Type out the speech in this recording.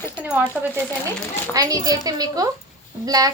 తీసుకుని వాట్సాప్ చేసేయండి. అండ్ ఇదైతే మీకు బ్లాక్.